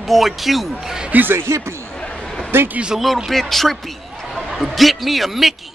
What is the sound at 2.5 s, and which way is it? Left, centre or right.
Speech, right.